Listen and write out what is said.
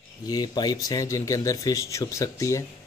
ये पाइप्स हैं जिनके अंदर फ़िश छुप सकती है।